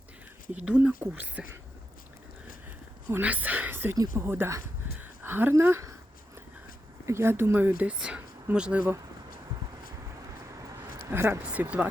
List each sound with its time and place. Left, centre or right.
0.6 s speech: centre
3.1 s speech: right
3.9 s speech: right
4.3 s speech: right
4.9 s a sound: right
7.0 s speech: right
7.9 s speech: centre
11.1 s speech: right
11.5 s speech: centre